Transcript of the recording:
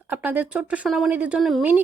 আপনাদের ছোট্ট সোনামণিদের জন্য মিনি।